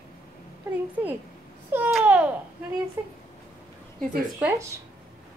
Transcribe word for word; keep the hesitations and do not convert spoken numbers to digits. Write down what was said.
What do you see? What do you see? You see Squish?